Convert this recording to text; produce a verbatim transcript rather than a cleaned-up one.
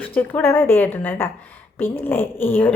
Stick ഇവിടെ ready ആയിട്ടുണ്ട് കേട്ടോ. പിന്നില്ലേ ഈ ഒരു.